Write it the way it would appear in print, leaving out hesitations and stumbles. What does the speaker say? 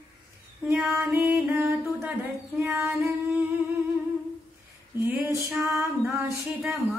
ज्ञानेन तु तदज्ञानं येषां नाशितमा।